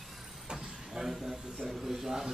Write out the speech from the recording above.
Eric, that's the second place driver.